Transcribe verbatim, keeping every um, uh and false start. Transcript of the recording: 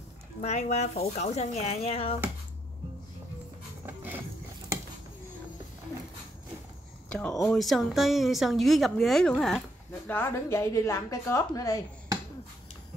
Mai qua phụ cậu sơn nhà nha không? Trời ơi, sơn tới sơn dưới gầm ghế luôn hả? Đó, đứng dậy đi làm cái cốp nữa đi.